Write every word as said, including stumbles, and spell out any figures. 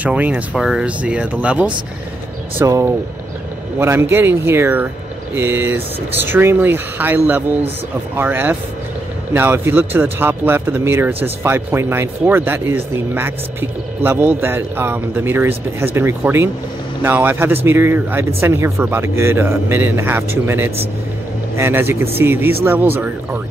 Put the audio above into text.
Showing as far as the, uh, the levels. So what I'm getting here is extremely high levels of R F. Now, if you look to the top left of the meter, it says five point nine four. That is the max peak level that um, the meter is, has been recording. Now, I've had this meter, I've been sitting here for about a good uh, minute and a half, two minutes. And as you can see, these levels are, are